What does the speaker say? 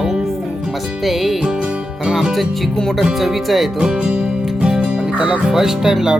मस्त आहे, कारण आमचा चिकू मोठा चवीचा आहे तो आणि त्याला फर्स्ट टाइम लाडू.